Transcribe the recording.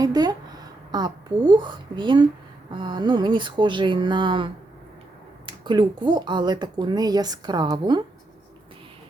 Йде, а пух він, ну, мені схожий на клюкву, але таку не яскраву.